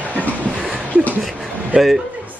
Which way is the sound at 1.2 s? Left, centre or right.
Centre.